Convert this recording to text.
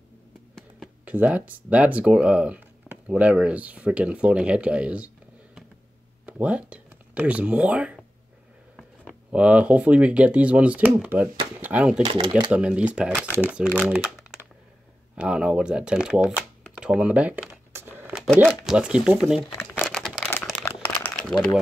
Because that's whatever his freaking floating head guy is. What? There's more? Hopefully we can get these ones too, but I don't think we'll get them in these packs since there's only, I don't know, what is that, 10, 12, 12 on the back? But yeah, let's keep opening. What do I